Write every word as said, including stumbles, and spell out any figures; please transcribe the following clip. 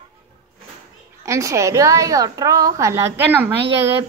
¿En serio hay otro? Ojalá que no me llegue.